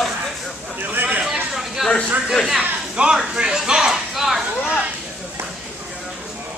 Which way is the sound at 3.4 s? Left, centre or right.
Centre.